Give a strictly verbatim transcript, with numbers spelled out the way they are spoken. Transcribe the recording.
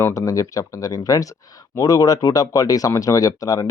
ఉంటుందని చెప్పి చెప్పడం జరిగింది ఫ్రెండ్స్. మూడు కూడా టూ టాప్ క్వాలిటీకి సంబంధించినగా చెప్తున్నారండి.